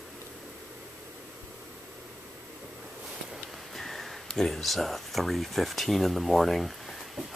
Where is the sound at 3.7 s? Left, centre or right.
Centre.